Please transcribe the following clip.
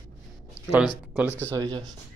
¿Cuáles quesadillas?